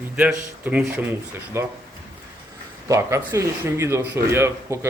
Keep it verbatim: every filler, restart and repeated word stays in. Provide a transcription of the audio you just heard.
Йдеш, тому що мусиш, да? Так, а в сьогоднішньому відео що? Я покажу.